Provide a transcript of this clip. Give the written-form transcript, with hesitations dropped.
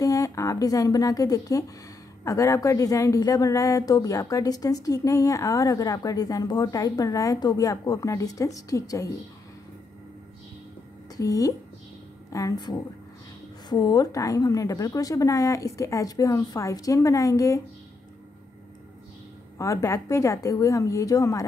हैं। आप डिज़ाइन बना के देखें, अगर आपका डिज़ाइन ढीला बन रहा है तो भी आपका डिस्टेंस ठीक नहीं है, और अगर आपका डिज़ाइन बहुत टाइट बन रहा है तो भी आपको अपना डिस्टेंस ठीक चाहिए। 3 and 4, 4 time हमने डबल क्रोशे बनाया। इसके एज पे हम 5 चेन बनाएंगे और बैक पे जाते हुए हम ये जो हमारा